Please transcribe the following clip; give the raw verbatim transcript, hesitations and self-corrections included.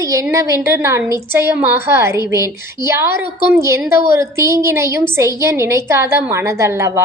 என்னவென்று நான் நிச்சயமாக அறிவேன். யாருக்கும் எந்த ஒரு தீங்கினையும் செய்ய நினைக்காத மனதல்லவா?